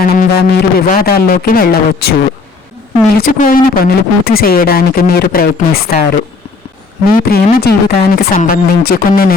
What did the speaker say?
కారణంగా మీరు వివాదాల్లోకి వెళ్ళవచ్చు. నిలిచిపోయిన పనులు పూర్తి చేయడానికి మీరు ప్రయత్నిస్తారు. మీ ప్రేమ జీవితానికి సంబంధించి కొన్ని